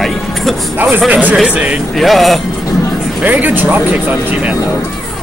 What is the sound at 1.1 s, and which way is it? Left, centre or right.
Speech, centre.